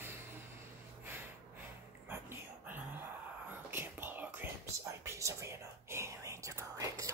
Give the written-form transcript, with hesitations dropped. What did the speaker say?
Magnium, Kim Polo Grims, IP Serena, Healing to correct.